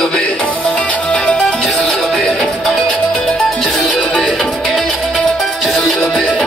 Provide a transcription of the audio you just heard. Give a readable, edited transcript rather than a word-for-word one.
Bit. Just a little bit. Just a little bit. Just a little bit.